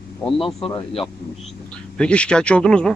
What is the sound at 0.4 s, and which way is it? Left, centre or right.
Speech, left.